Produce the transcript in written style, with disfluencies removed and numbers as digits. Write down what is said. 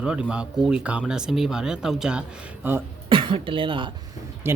တော့ဒီမှာကိုရီဂါမနာဆင်းပေးပါတယ်တောက်ကြတလဲလာ။